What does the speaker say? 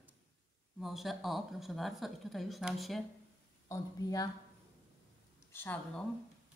Może, o, proszę bardzo, i tutaj już nam się odbija szablon.